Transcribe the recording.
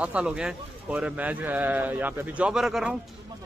7 साल हो गए हैं और मैं जो है यहाँ पे अभी जॉब वगैरह कर रहा हूँ।